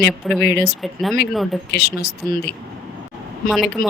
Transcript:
ఎప్పుడు వీడియోస్ పెట్టినా మీకు నోటిఫికేషన్ వస్తుంది. మనకి.